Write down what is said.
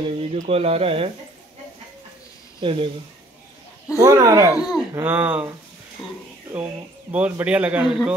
Video call आ रहा है, ये देखो कौन आ रहा है। हाँ तो बहुत बढ़िया लगा मेरे को।